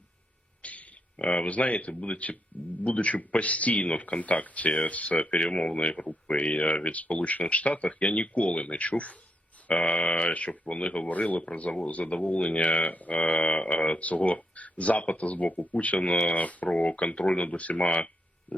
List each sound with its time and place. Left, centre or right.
0.6 s speech: left